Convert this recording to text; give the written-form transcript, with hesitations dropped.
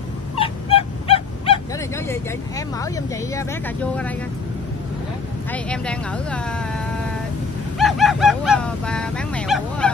Cái này cái gì chị? Em mở giùm chị bé cà chua ra đây coi. Đây em đang ở chỗ bán mèo của.